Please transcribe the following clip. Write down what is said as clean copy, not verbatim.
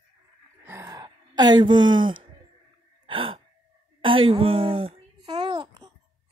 Ava. Ava.